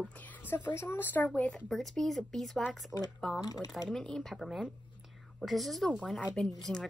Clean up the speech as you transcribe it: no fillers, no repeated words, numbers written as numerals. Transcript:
So first I'm going to start with Burt's Bees Beeswax Lip Balm with Vitamin E and Peppermint, which this is the one I've been using like